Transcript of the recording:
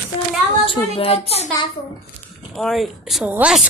So now we're Two gonna go to the beds. bathroom. Alright, so let's